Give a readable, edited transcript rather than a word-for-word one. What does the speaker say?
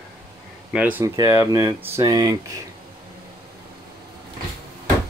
Medicine cabinet, sink.